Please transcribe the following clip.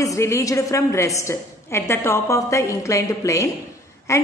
Is released from rest at the top of the inclined plane and